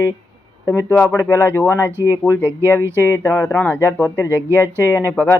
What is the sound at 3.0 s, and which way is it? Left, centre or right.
Speech, left.